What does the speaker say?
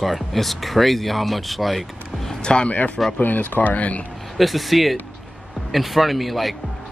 Car. It's crazy how much like time and effort I put in this car, and just to see it in front of me like